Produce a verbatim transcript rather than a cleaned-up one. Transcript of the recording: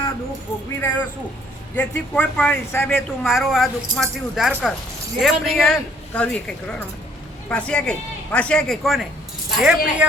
દુઃખ ભોગવી રહ્યો છું, જેથી કોઈ પણ હિસાબે તું મારો આ દુઃખમાંથી ઉદ્ધાર કર. હે પ્રિય, કરવી કંઈક કરો ને. પાછી આ ગઈ, પાછી આ ગઈ. કોને? હે પ્રિય.